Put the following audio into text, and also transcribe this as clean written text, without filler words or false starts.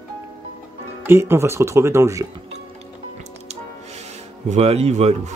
Et on va se retrouver dans le jeu. Voilà, voilà.